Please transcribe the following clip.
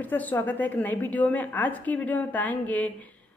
फिर से स्वागत है एक नई वीडियो में। आज की वीडियो में बताएंगे।